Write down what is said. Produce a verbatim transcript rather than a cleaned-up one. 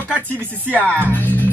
Ka T V sisi a.